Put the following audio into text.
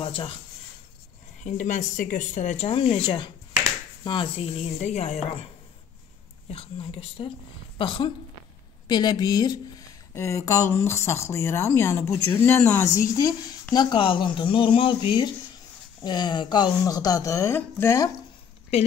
Olacaq. İndi mən sizə göstərəcəm necə nazikliyində yayıram. Yaxından göstər. Baxın, belə bir qalınlıq saxlayıram. Yəni bu cür nə nazikdir, nə qalındır. Normal bir qalınlıqdadır və belə.